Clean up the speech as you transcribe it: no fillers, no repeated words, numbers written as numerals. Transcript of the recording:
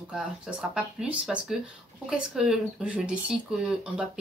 Tout cas, ça sera pas plus parce que pourquoi est-ce que je décide qu'on doit payer?